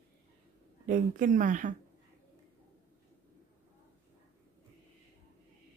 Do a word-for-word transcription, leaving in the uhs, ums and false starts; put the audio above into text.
ดึงขึ้นมา